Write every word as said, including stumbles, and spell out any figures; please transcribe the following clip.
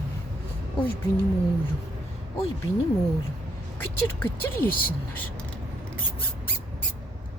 Oy benim oğlum. Oy benim oğlum. Kıtır kıtır yesinler.